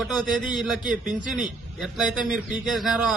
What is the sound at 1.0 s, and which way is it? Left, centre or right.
Speech, right.